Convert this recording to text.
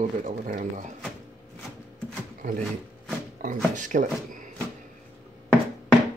Little bit over there on the skillet.